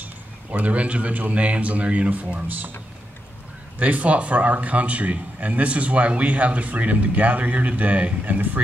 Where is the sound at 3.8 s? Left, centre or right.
Right.